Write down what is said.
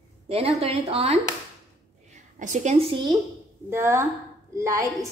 Then I'll turn it on. As you can see, the light is